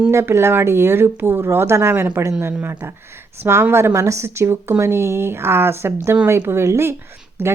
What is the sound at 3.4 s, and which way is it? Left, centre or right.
Speech, right.